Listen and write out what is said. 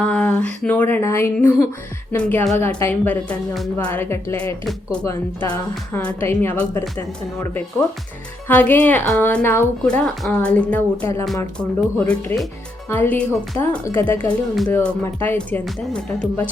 ನೋಡೋಣ ಇನ್ನು ನಮ್ಗೆ ಯಾವಾಗ ಆ ಟೈಮ್ ಬರುತ್ತೆ ಅಂದರೆ, ಒಂದು ವಾರಗಟ್ಟಲೆ ಟ್ರಿಪ್ಗೆ ಹೋಗೋ ಅಂಥ ಟೈಮ್ ಯಾವಾಗ ಬರುತ್ತೆ ಅಂತ ನೋಡಬೇಕು. ಹಾಗೆ ನಾವು ಕೂಡ ಅಲ್ಲಿಂದ ಊಟ ಎಲ್ಲ ಮಾಡಿಕೊಂಡು ಹೊರಟ್ರಿ. ಅಲ್ಲಿ ಹೋಗ್ತಾ ಗದಗಲ್ಲಿ ಒಂದು ಮಠ ಇದೆಯಂತೆ, ಮಠ ತುಂಬ.